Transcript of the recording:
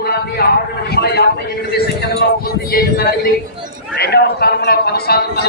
6 నిమిషాల 58 సెకండ్లో పూర్తి చేయడం జరిగింది. రెండవ స్థానంలో కొనసాగుతున్న.